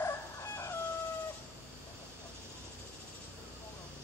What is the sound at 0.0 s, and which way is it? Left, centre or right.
Chicken, left.